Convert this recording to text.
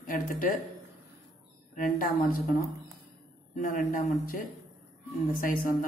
எடுத்துட்டு ரெண்டாக மடிச்சுக்கணும். இன்னும் ரெண்டாக மடித்து இந்த சைஸ் வந்து.